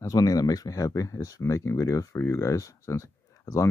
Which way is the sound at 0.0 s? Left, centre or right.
Left.